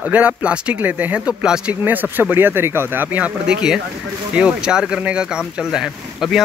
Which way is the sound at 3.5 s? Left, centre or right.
Centre.